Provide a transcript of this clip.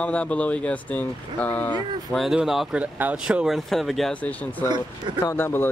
Comment down below what you guys think. We're going to do an awkward outro. We're in front of a gas station, so comment down below.